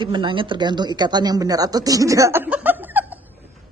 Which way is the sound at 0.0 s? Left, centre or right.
Centre.